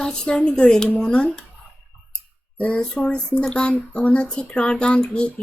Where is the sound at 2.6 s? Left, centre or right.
Left.